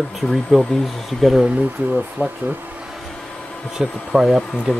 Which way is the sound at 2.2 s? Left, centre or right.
Right.